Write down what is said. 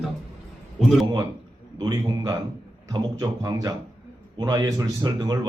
오늘 공원, 놀이공간, 다목적 광장, 문화예술시설 등을.